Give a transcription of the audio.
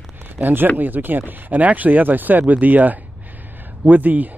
and gently as we can. And actually, as I said, with the